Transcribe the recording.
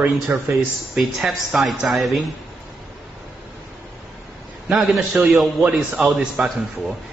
Interface, we tap start diving. Now I'm going to show you what is all this button for.